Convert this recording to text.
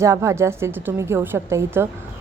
ज्या भाज्या असतील ते तुम्ही घेऊ शकता इथं.